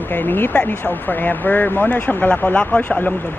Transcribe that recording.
Kay nangita ni siya og forever. Mao na siyang galakaw-lakaw siya along the